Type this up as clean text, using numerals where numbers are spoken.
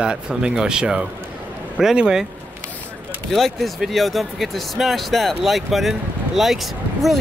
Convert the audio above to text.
That flamingo show. But anyway, if you like this video, don't forget to smash that like button. Likes really